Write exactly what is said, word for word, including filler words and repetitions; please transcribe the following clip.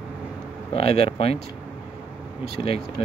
For other point, you select.